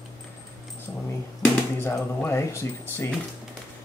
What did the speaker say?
So let me move these out of the way so you can see.